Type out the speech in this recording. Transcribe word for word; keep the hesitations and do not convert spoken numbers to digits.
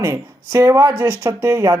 सेवा ज्येष्ठते या.